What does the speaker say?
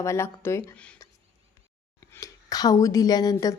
लागतोय. खाऊ दिल्यानंतर.